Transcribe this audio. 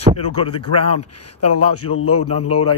It'll go to the ground. That allows you to load and unload.